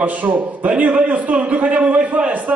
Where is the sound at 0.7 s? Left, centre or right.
Right.